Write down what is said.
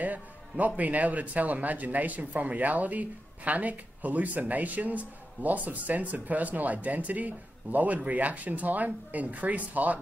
Not being able to tell imagination from reality, panic, hallucinations, loss of sense of personal identity, lowered reaction time, increased heart